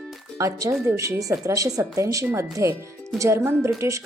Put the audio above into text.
आजच्याच दिवशी 1787मध्ये German British.